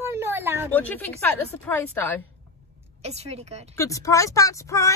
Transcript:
I'm not allowed. What do you think about the surprise though? It's really good. Good surprise, bad surprise?